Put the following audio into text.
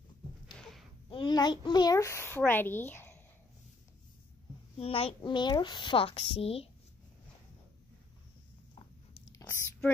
Nightmare Freddy, Nightmare Foxy,